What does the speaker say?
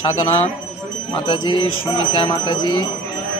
Sadhana Mataji, Sumita Mataji.